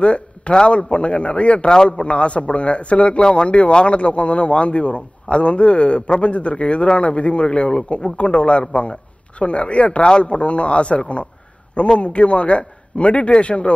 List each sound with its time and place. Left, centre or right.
0.0 s a man's voice: left